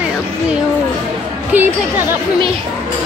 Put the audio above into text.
Can you pick that up for me?